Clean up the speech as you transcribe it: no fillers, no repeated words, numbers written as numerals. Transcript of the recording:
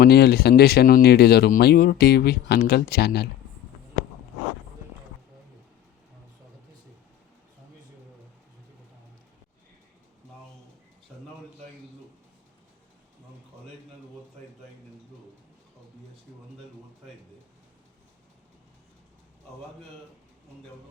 ಕೊನೆಯಲ್ಲಿ ಸಂದೇಶವನ್ನು ನೀಡಿದರು. Mayur TV Hangal channel. ಹೃದಯಪೂರ್ವಕವಾಗಿ ಸ್ವಾಗತಿಸಿ ಸ್ವಾಮೀಜಿಯವರ ಜೊತೆಗೆ ತಾವು. ನಾವು ಸಣ್ಣವರಿದ್ದಾಗಿಂದಲೂ, ನಾನು ಕಾಲೇಜ್ನಲ್ಲಿ ಓದ್ತಾ ಇದ್ದಾಗಿನಿಂದಲೂ, BSc 1ರಲ್ಲಿ ಓದ್ತಾ ಇದ್ದೆ. ಆವಾಗ ಒಂದು ಯಾವುದೋ.